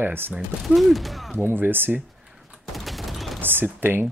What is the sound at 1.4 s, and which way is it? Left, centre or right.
Speech, right.